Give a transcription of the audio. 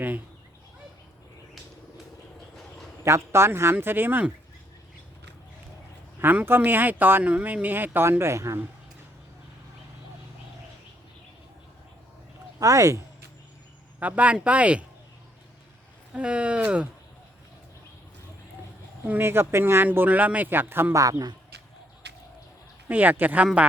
จับตอนหำซะดีมั่ง หำก็มีให้ตอน มันไม่มีให้ตอนด้วยหำ ไป กลับบ้านไป เออ พรุ่งนี้ก็เป็นงานบุญแล้ว ไม่อยากทำบาปนะ ไม่อยากจะทำบาป